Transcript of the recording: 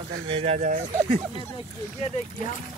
भेजा जाए। ये देखिए हम।